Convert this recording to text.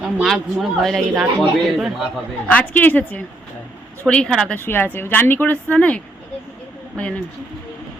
আমার মা ঘুমানো ভয় লাগে রাত কবে মা কবে? আজকে এসেছে, শরীর খারাপ তাই শুয়ে আছে। জার্নি করে এসেছে অনেক, ওই জন্য।